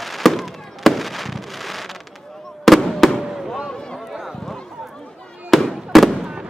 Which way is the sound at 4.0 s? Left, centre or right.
Centre.